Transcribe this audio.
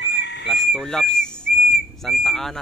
Last two laps. Santa Ana.